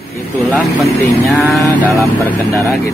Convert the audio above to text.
Itulah pentingnya dalam berkendara.